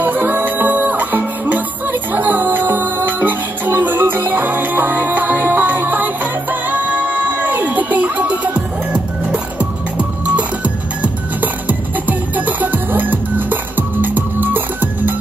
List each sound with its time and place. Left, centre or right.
0.0 s music: right